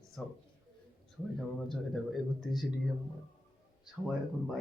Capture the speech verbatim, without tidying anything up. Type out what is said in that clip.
সব সবাই কেমন আছো? এই দেখো, একত্রিশে ডিসেম্বর, সবাই এখন।